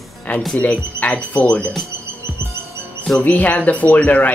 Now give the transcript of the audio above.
and select add folder. So we have the folder right.